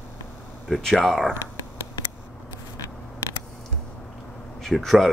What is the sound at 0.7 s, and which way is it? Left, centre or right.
Speech, centre.